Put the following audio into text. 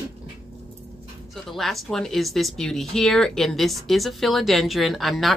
So the last one is this beauty here, and this is a philodendron. I'm not